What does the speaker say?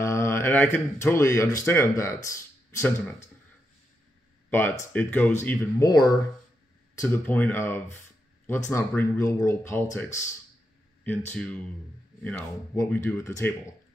And I can totally understand that sentiment. But it goes even more to the point of, let's not bring real world politics into, you know, what we do at the table.